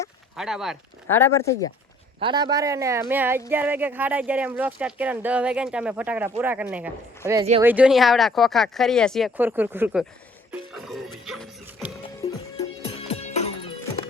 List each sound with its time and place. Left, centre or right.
0.3 s speech: centre
2.2 s speech: centre
10.5 s music: centre
12.0 s music: centre